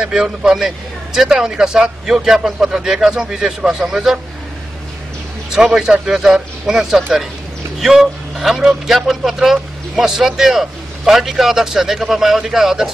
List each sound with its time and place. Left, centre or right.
0.0 s a man's voice: centre
5.5 s a man's voice: centre